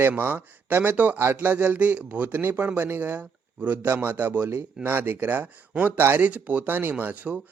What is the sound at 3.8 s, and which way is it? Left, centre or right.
Speech, right.